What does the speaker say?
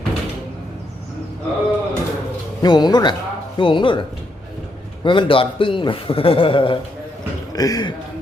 อยู่มึงนู่นน่ะอยู่มึงนู่นน่ะ มันดอนปึ้งน่ะ